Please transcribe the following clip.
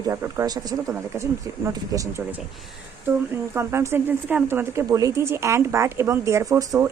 Video upload করার সাথে সাথে তোমাদের কাছে নোটিফিকেশন চলে যায়। তো কম্পাউন্ড সেন্টেন্সকে আমি তোমাদেরকে বলেই দিই যে অ্যান্ড, বাট এবং দেয়ারফোর, সো।